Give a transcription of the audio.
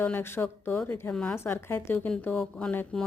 অনেক শক্ত রিঠা মাছ, আর খাইতেও কিন্তু অনেক।